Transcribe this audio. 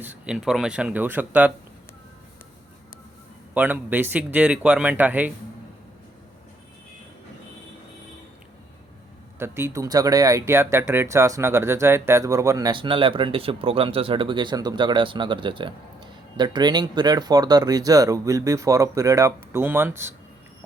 Information घेऊ शकतात. पण बेसिक जे रिक्वायरमेंट आहे तर ती तुमच्याकडे ITI त्या ट्रेडचं असणं गरजेचं आहे. त्याचबरोबर नॅशनल अप्रेंटिसशिप प्रोग्रामचं सर्टिफिकेशन तुमच्याकडे असणं गरजेचं आहे. The training period for the reserve will be for a period of 2 months.